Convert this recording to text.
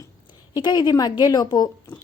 ఇక ఇది మగ్గేలోపు.